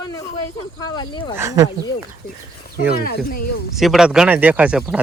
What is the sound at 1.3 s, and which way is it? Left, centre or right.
Speech, centre.